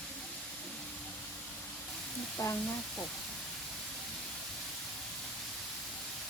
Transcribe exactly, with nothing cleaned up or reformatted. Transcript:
ปางนาคปก